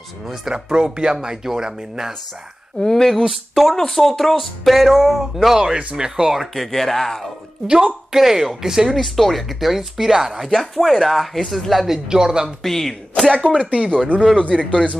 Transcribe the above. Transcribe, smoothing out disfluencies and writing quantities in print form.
Nuestra propia mayor amenaza. Me gustó Nosotros, pero no es mejor que Get Out. Yo creo que si hay una historia que te va a inspirar allá afuera, esa es la de Jordan Peele. Se ha convertido en uno de los directores